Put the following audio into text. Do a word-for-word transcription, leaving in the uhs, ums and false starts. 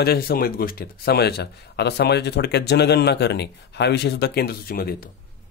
समाजाशी संबंधित गोष्टी आहेत समाजाच्या. आता समाजाची थोडक्यात जनगणना करणे हा विषय सुद्धा केंद्र सूचीमध्ये येतो.